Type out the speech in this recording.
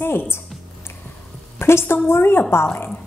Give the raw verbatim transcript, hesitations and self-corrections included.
Said, "Please don't worry about it.